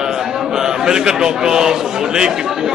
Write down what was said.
Medical doctors or lay people.